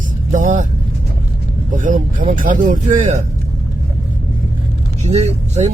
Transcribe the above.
Daha bakalım hemen karda örtüyor ya. Şimdi Sayın